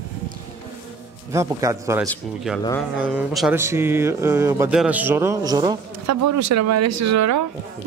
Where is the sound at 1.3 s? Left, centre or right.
Centre.